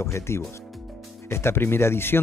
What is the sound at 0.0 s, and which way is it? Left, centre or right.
Speech, left.